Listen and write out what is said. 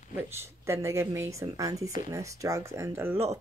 Which then they gave me some anti-sickness drugs and a lot of